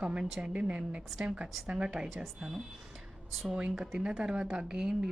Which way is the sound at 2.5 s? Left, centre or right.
Centre.